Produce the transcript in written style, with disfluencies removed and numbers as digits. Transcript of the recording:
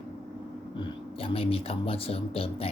จะไม่มีคำว่าเสริมเติมแต่ง